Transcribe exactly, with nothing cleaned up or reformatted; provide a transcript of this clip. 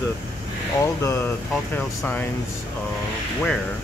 The, all the telltale signs of wear.